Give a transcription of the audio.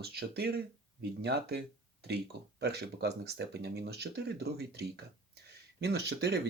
4 відняти трійку. Перший показник степеня мінус 4, другий трійка. Мінус 4.